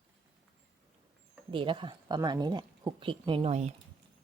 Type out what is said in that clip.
ดีแล้วค่ะ ประมาณนี้แหละคลุกคลิกหน่อยๆ